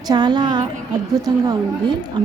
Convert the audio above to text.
చాలా అద్భుతంగా ఉంది.